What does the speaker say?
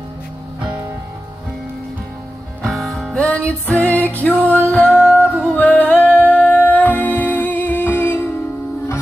Then you take your love away.